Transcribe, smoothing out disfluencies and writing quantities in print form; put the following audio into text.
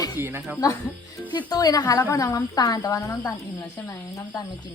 กีนะครับ พี่ตุ้ยนะคะ แล้วก็น้องน้ำตาลแต่ว่าน้องน้ำตาลอิ่มแล้วใช่ไหมน้ำตาลไม่กิน